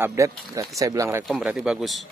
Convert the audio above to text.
Update, berarti saya bilang rekom berarti bagus.